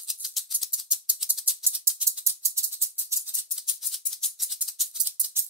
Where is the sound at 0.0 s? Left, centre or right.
Centre.